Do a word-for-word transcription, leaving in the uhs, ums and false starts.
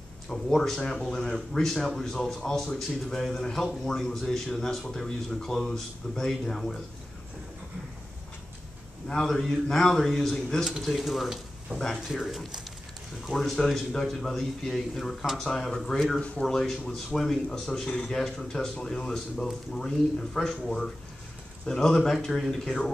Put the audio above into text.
Of water sampled, and a resample results also exceed the value, then a health warning was issued, and that's what they were using to close the bay down with. Now they're, u- now they're using this particular bacteria. According to studies conducted by the E P A, enterococci have a greater correlation with swimming-associated gastrointestinal illness in both marine and freshwater than other bacteria indicator.